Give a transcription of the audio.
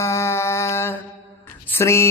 Shri.